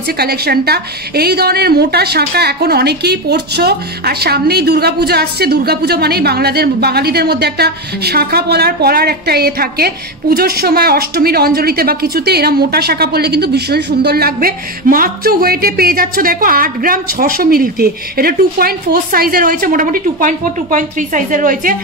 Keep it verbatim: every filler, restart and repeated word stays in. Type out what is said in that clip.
কালেকশনটা। এই ধরনের মোটা শাঁখা এখন অনেকেই পরছো, আর সামনেই দুর্গাপুজো আসছে। দুর্গাপুজো মানেই বাংলাদের বাঙালিদের মধ্যে একটা শাঁখা পলার পরার একটা এ থাকে। পুজোর সময় অষ্টমীর অঞ্জলিতে বা কিছুতে এরা মোটা শাঁখা পরলে কিন্তু ভীষণ সুন্দর লাগবে। মাত্র ওয়েটে পেয়ে যাচ্ছ দেখো আট গ্রাম ছশো মিলিতে। এটা two point four সাইজের রয়েছে, মোটামুটি two point four two point three সাইজের রয়েছে।